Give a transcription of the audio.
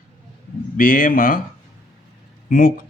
બેમાં મૂકતા.